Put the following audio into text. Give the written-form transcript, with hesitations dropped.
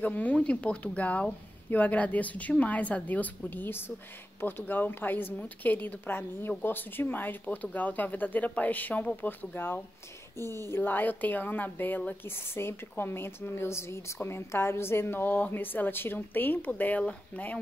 Muito em Portugal. Eu agradeço demais a Deus por isso. Portugal é um país muito querido para mim. Eu gosto demais de Portugal, tenho uma verdadeira paixão por Portugal. E lá eu tenho a Anabela, que sempre comenta nos meus vídeos, comentários enormes. Ela tira um tempo dela, né?